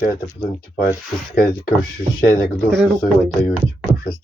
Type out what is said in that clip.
А потім, типа, це щось таке ощущение, як душу свою Рукою. Дають, типа, щось.